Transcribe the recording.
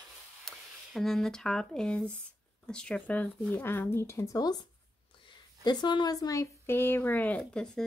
And then the top is a strip of the utensils. This one was my favorite. This